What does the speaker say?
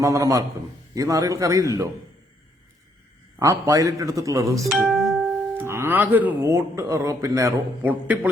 നടന്മാർക്കും ഈ നാറികൾക്ക് അറിയില്ലല്ലോ ആ പൈലറ്റ് എടുത്തിട്ടുള്ള റിസ്ക്. ആകെ ഒരു റോഡ് പിന്നെ പൊട്ടിപ്പൊളി.